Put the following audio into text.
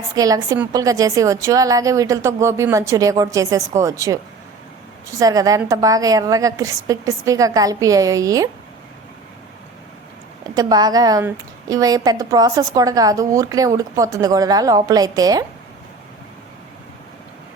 ఇలా సింపుల్గా చేసేయవచ్చు. అలాగే వీటితో గోబీ మంచూరియా కూడా చేసేసుకోవచ్చు. చూసారు కదా ఎంత బాగా ఎర్రగా క్రిస్పీ క్రిస్పీగా కాలిపోయాయి. అయితే బాగా ఇవి పెద్ద ప్రాసెస్ కూడా కాదు, ఊరికనే ఉడికిపోతుంది కూడా లోపలైతే.